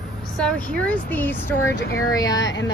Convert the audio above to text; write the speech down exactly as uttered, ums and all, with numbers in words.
So here is the storage area in the